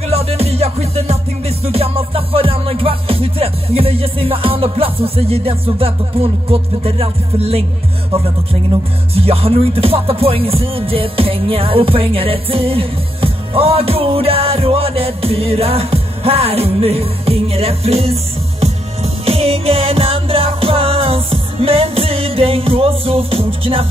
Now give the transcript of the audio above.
Vill ha den nya skiten, allting blir så gammalt snabbt varannan kvart. Ny trend, ingen nöjer sig med andra plats. Som säger den som väntar på något gott väntar alltid för länge. Har väntat länge nog, så jag har nog inte fattat poängen. Tid är pengar och pengar är tid. Och goda råd är dyra. Här och nu, ingen repris. Ingen andra chans. Men tiden går så fort, knappt.